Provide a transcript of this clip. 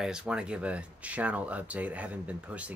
I just want to give a channel update. I haven't been posting.